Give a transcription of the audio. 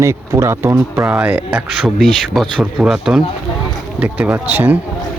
অনেক পুরাতন, প্রায় 120 বছর পুরাতন, দেখতে পাচ্ছেন।